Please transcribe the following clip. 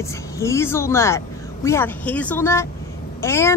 It's hazelnut. We have hazelnut and